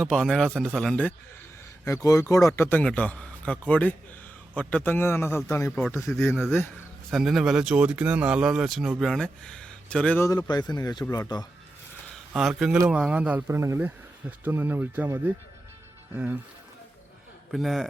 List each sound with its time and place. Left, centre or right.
0.0 s a man's voice: centre
2.0 s speech: left
2.8 s a man's voice: centre
7.1 s speech: centre
9.0 s speech: centre
10.5 s speech: left
12.3 s a man's voice: centre
12.9 s speech: centre
13.5 s speech: right
13.7 s speech: right
16.1 s speech: right
17.5 s a man's voice: centre